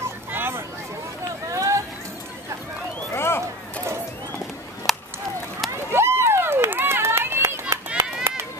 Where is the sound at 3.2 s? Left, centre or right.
Left.